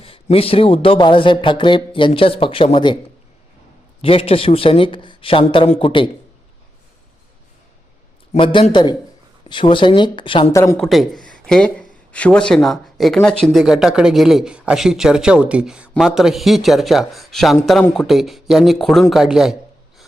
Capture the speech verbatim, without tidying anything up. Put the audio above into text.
मी श्री उद्धव बाळासाहेब ठाकरे यांच्याच पक्षामध्ये. ज्येष्ठ शिवसैनिक शांताराम कुटे. मध्यंतरी शिवसैनिक शांताराम कुटे हे शिवसेना एकनाथ शिंदे गटाकडे गेले अशी चर्चा होती. मात्र ही चर्चा शांताराम कुटे यांनी खोडून काढली आहे.